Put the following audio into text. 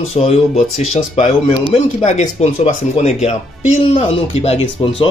Sponsor yo, but se chans pa yo, men ou menm ki pa gen sponsor, paske m konnen gen anpil nan nou ki pa gen sponsor.